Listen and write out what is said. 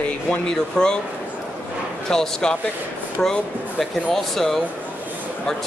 A 1 meter probe, telescopic probe that can also